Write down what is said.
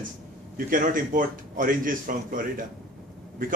You cannot import oranges from Florida.